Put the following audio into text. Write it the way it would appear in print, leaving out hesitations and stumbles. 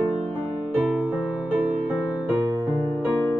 (no speech)